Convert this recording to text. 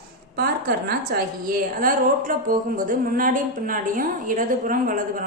பார் கர்னா சாஹியே. அதாவது ரோட்டில் போகும்போது முன்னாடியும் பின்னாடியும் இடதுபுறம் வலதுபுறம்.